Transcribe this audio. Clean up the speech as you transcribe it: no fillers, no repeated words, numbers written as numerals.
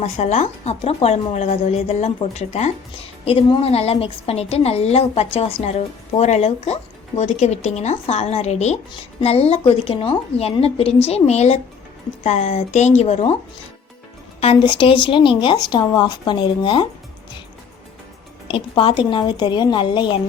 மசாலா, அப்புறம் குழம்பு மிளகாத்தூள் இதெல்லாம் போட்டிருக்கேன். இது மூணு நல்லா மிக்ஸ் பண்ணிவிட்டு நல்லா பச்சை வாசனை போகிற அளவுக்கு கொதிக்க விட்டிங்கன்னா சால்னா ரெடி. நல்லா கொதிக்கணும். எண்ணெய் பிரிஞ்சு மேலே தேங்கி வரும். அந்த ஸ்டேஜில் நீங்கள் ஸ்டவ் ஆஃப் பண்ணிடுங்க. இப்போ பார்த்தீங்கன்னாவே தெரியும், நல்ல எண்ணெய்.